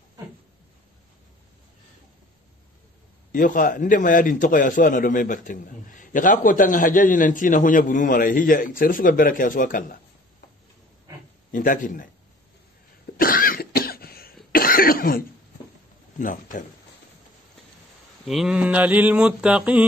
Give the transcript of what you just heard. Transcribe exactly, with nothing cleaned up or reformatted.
Yoka nde mayadin toko ya so ana do me battenga. Ya ko tanga Hajaji nanti na honya bunu mara hija serusuga beraka ya so kalla. Intakinna. نعم تمام. إن للمتقين.